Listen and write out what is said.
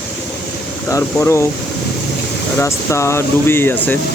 তারপরও রাস্তা ডুবেই আছে।